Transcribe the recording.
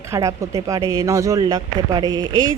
খারাপ হতে পারে, নজর লাগতে পারে, এই।